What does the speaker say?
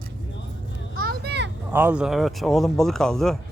Aldı. Aldı, evet. Oğlum balık aldı.